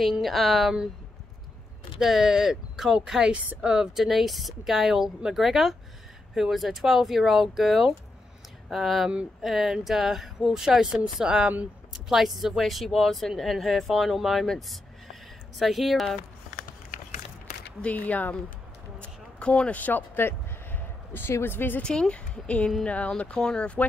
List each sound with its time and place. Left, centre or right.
0.0 s speech: centre
2.0 s speech: centre
17.8 s speech: left
18.9 s a sound: centre
19.8 s speech: left
21.8 s speech: centre